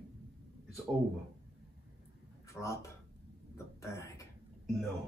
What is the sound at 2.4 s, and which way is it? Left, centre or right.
Speech, centre.